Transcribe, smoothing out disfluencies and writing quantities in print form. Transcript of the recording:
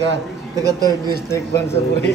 Taga 3rd District Bansa.